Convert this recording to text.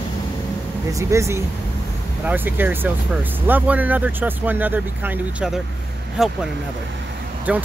Busy, busy. But always take care of yourselves first. Love one another, trust one another, be kind to each other, help one another. Don't